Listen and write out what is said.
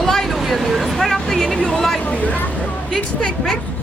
Olayla uyanıyoruz. Her hafta yeni bir olay duyuyoruz. Geçit ekmek.